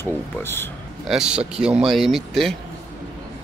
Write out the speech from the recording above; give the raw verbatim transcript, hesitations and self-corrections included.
Roupas. Essa aqui é uma M T.